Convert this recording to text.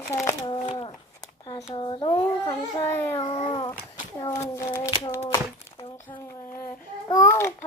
봐서 너무 감사해요. 여러분들 저 영상을 너무.